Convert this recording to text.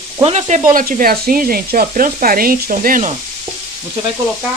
Quando a cebola tiver assim, gente, ó, transparente, estão vendo, ó? Você vai colocar